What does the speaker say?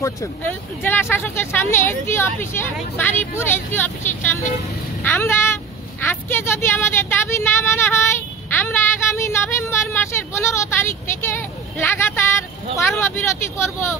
জেলা শাসকের সামনে, এসডি অফিসে, বারুইপুর এসডি অফিসের সামনে। আমরা আজকে যদি আমাদের দাবি না মানা হয়, আমরা আগামী নভেম্বর মাসের 15 তারিখ থেকে লাগাতার কর্মবিরতি করব।